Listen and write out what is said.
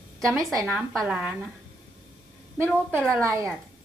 จะไม่ใส่น้ำปลาร้านะ ไม่รู้เป็นอะไรอ่ะ